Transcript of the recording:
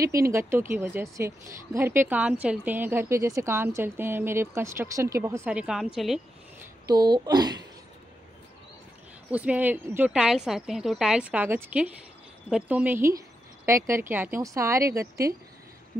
सिर्फ इन गत्तों की वजह से। घर पे काम चलते हैं, घर पे जैसे काम चलते हैं, मेरे कंस्ट्रक्शन के बहुत सारे काम चले, तो उसमें जो टाइल्स आते हैं तो टाइल्स कागज़ के गत्तों में ही पैक करके आते हैं। वो सारे गत्ते।